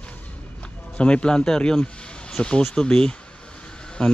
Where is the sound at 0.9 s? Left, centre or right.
Left.